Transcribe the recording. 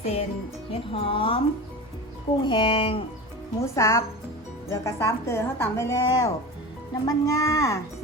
เส้นเห็ดหอม กุ้งแห้ง หมูสับแล้วก็สามเกลอเฮาตำไว้แล้ว น้ำมันงา